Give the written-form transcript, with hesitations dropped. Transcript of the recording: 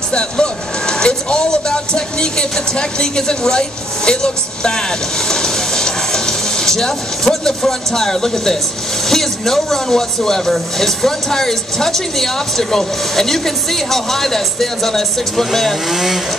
That look. It's all about technique. If the technique isn't right, it looks bad. Jeff, foot in the front tire. Look at this. He has no run whatsoever. His front tire is touching the obstacle, and you can see how high that stands on that 6-foot man.